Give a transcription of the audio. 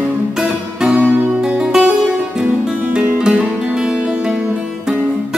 (no speech)